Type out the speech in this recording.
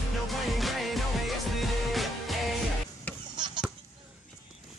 No point in crying over yesterday. Ay.